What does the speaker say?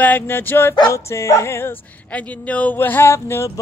Wagner Joyful Tales, and you know we're having a